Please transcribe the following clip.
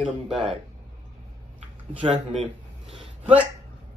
Get them back. Trust me. But.